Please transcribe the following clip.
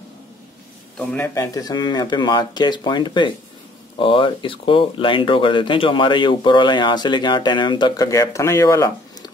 तो हमने 35 mm यहाँ पे मार्क किया इस पॉइंट पे और इसको लाइन ड्रॉ कर देते हैं। जो हमारा ये ऊपर वाला यहाँ से लेके यहाँ 10 mm तक का गैप था ना, ये वाला,